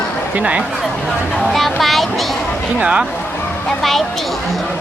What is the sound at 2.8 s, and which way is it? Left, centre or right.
Speech, right.